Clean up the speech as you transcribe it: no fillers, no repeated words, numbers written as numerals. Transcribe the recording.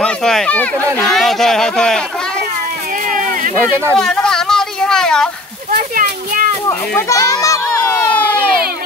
后退，后退，后退。我在那里。哇，那个阿嬷厉害哦！我想要，我的阿嬷。